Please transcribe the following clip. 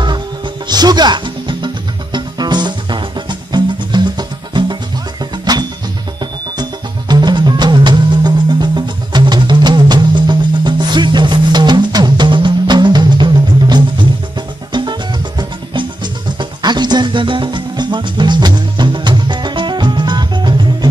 Sugar. Sweetest. Akitendana, Marcus.